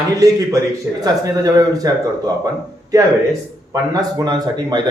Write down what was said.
आणि लेखी परीक्षेचा. चाचणीचा ज्यावेळी विचार करतो आपण, त्यावेळेस 50 गुणांसाठी मैदानी.